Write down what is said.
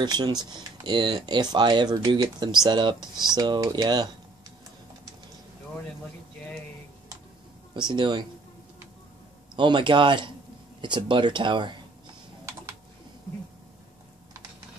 Descriptions if I ever do get them set up. So yeah. Jordan, look at Jake. What's he doing? Oh my god! It's a butter tower.